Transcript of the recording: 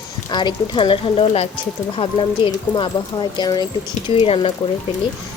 আর একটু ঠান্ডা ঠান্ডাও লাগছে। তো ভাবলাম যে এরকম আবহাওয়ায় কেন একটু খিচুড়ি রান্না করে ফেলি।